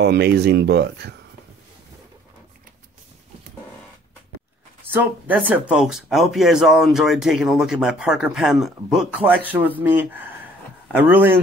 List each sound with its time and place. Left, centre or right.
0.0 s speech: right
4.9 s speech: centre